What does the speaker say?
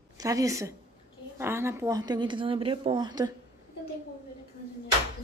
Larissa, lá na porta, tem alguém tentando abrir a porta. Não tem como ver aquela janela.